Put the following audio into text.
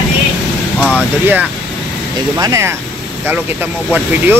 Oh, itu dia. Ya gimana ya? Kalau kita mau buat video.